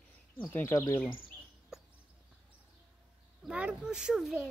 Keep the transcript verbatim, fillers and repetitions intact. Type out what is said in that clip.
Não tem cabelo. Bora pro chuveiro.